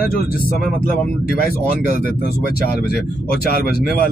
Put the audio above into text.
जो जिस समय मतलब हम डिवाइस ऑन कर देते हैं सुबह 4 बजे और 4 बजने वाले।